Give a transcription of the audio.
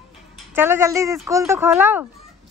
चलो जल्दी से स्कूल तो खोलो।